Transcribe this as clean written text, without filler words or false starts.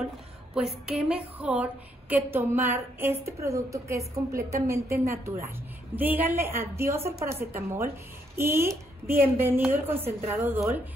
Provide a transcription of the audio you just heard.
Pues qué mejor que tomar este producto que es completamente natural. Díganle adiós al paracetamol y bienvenido el concentrado Dol.